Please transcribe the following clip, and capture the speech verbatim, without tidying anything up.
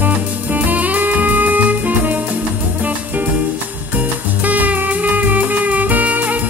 (no speech)